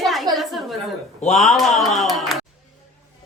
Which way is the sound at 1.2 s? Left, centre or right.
Left.